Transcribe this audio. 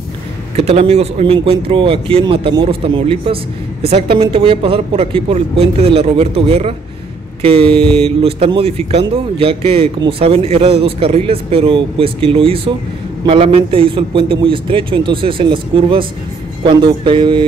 ¿Qué tal, amigos? Hoy me encuentro aquí en Matamoros, Tamaulipas. Exactamente voy a pasar por aquí por el puente de la Roberto Guerra, que lo están modificando, ya que como saben era de dos carriles, pero pues quien lo hizo malamente hizo el puente muy estrecho. Entonces en las curvas, cuando